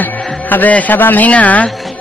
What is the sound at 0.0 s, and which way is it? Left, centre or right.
Speech, left.